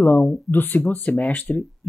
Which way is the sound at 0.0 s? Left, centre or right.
Left.